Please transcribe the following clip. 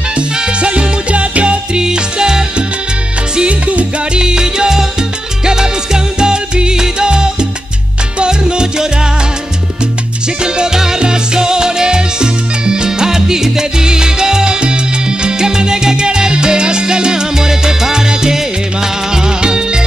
Soy un muchacho triste, sin tu cariño, que va buscando olvido por no llorar. Si el tiempo da razones, a ti te digo que me deje quererte hasta la muerte, ¿para qué más?